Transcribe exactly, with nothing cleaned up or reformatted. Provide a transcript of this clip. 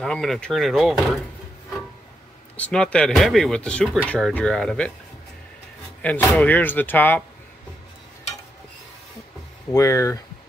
Now I'm gonna turn it over. It's not that heavy with the supercharger out of it. And so here's the top where